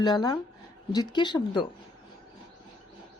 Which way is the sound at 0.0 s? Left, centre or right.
Centre.